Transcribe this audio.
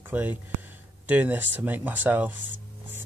Doing this to make myself